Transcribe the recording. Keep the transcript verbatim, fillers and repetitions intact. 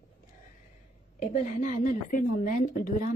Et ben هنا عندنا le phénomène de la.